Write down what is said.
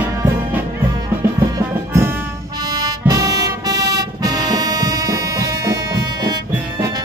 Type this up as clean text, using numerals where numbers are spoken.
(no speech)